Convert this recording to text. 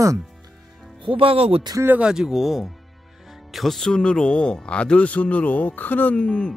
호박하고 틀려가지고 곁순으로 아들순으로 크는.